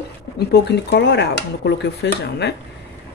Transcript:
Um pouquinho de colorau, quando eu coloquei o feijão, né?